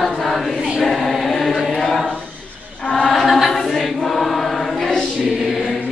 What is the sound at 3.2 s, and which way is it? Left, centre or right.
Choir, centre.